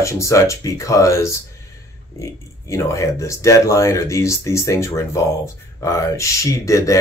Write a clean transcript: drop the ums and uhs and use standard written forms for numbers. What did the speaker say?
And such because, you know, I had this deadline or these things were involved. She did that.